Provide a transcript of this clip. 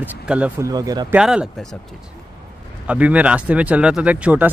Colourful वगैरह प्यारा लगता है सब चीज़। अभी मैं रास्ते में चल रहा था तो एक छोटा